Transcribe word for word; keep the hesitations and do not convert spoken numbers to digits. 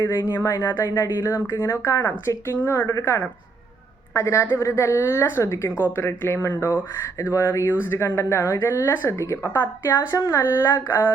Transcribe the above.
ചെയ്ത് കഴിഞ്ഞ് കഴിയുമ്പോൾ അതിനകത്ത് അതിന്റെ അടിയിൽ നമുക്കിങ്ങനെ കാണാം, ചെക്കിംഗ് എന്ന് പറഞ്ഞിട്ടൊരു കാണാം. അതിനകത്ത് ഇവരിതെല്ലാം ശ്രദ്ധിക്കും. കോപ്പിറൈറ്റ് ക്ലെയിം ഉണ്ടോ, ഇതുപോലെ റീയൂസ്ഡ് കണ്ടന്റ് ആണോ, ഇതെല്ലാം ശ്രദ്ധിക്കും. അപ്പോൾ അത്യാവശ്യം നല്ല.